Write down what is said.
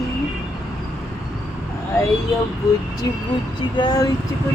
అయ్యో బుజ్జి బుజ్జిగా ఇచ్చుకు.